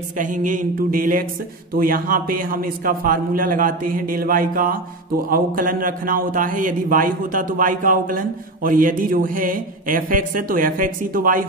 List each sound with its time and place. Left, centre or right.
0.2 s a man's voice: right